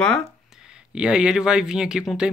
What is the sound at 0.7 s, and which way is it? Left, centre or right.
Speech, centre.